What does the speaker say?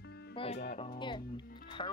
I got, Here.